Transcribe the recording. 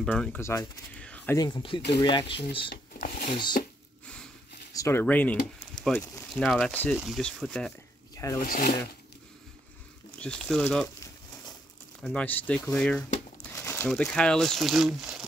Burnt because I didn't complete the reactions because it started raining. But now that's it. You just put that catalyst in there. Just fill it up. A nice thick layer. And what the catalyst will do